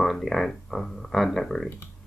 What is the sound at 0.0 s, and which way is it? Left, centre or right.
Speech, centre.